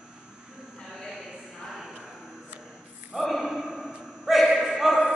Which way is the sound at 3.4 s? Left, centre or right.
Centre.